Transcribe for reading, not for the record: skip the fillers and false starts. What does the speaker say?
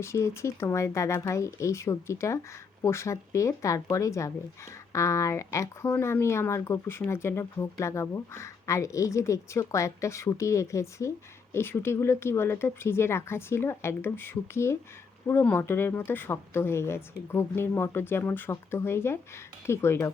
বসিয়েছি, তোমার দাদাভাই এই সবজিটা প্রসাদ পেয়ে তারপরে যাবে। আর এখন আমি আমার গোপুসোনার জন্য ভোগ লাগাবো। আর এই যে দেখছো কয়েকটা শুঁটি রেখেছি, এই শুঁটিগুলো কি বলতো ফ্রিজে রাখা ছিল, একদম শুকিয়ে পুরো মটরের মতো শক্ত হয়ে গেছে। ঘুগনির মটর যেমন শক্ত হয়ে যায় ঠিক ওই রকম।